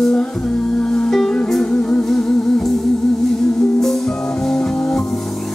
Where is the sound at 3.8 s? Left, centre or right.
Centre.